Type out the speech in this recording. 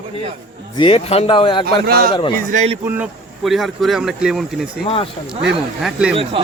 যে ঠান্ডা হয় একবার খাওয়া পারবে না। ইসরায়েলি পণ্য পরিহার করে আমরা ক্লেমন কিনেছি। লেমন, হ্যাঁ ক্লেমন।